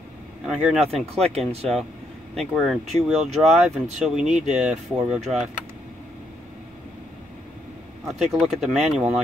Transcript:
I don't hear nothing clicking, so I think we're in two-wheel drive until we need the four-wheel drive. I'll take a look at the manual and I'll